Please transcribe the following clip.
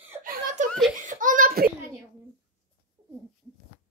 Ona. Ja nie umiem.